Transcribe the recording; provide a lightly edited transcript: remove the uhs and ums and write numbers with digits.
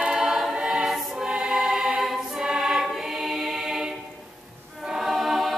This winter be?